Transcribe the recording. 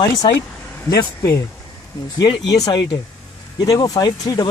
हमारी side left पे है, ये साइड है, ये देखो 53।